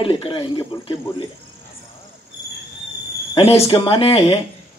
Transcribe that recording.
लेकर आएंगे बोल के बोले। यानी इसके माने।